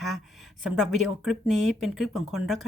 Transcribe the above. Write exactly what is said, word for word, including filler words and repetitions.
สำหรับวิดีโอคลิปนี้เป็นคลิปของคนรัก